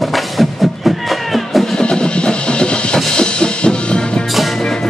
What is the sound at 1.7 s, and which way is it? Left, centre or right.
Music, left.